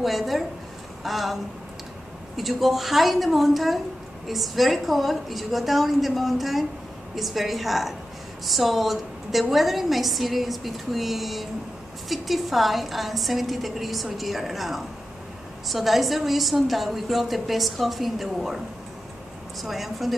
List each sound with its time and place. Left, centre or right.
0.0 s a woman's voice: centre
19.6 s a woman's voice: centre